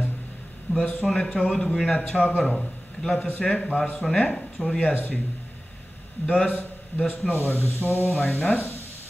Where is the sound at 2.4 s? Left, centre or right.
Centre.